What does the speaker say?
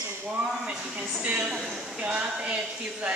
Warm and you can still go out there. It feels like.